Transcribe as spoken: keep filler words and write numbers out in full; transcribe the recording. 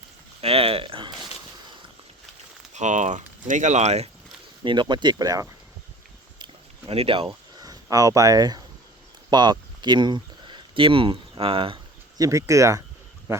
เออ พอนี่ก็ลอย มีนกมาจิกไปแล้ว อันนี้เดี๋ยวเอาไป ปอกกิน จิ้มอ่าจิ้มพริกเกลือ นะ